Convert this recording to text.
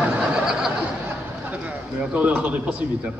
Mais attendez, attendez, pas si vite, hein.